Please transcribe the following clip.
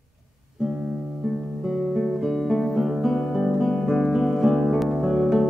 (no speech)